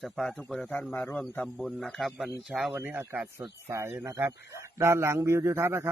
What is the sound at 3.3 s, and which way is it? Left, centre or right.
Speech, right.